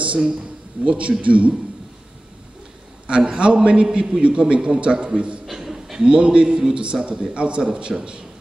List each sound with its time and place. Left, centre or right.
0.4 s a man's voice: right
3.1 s a man's voice: right
5.5 s a sound: centre
6.0 s a man's voice: right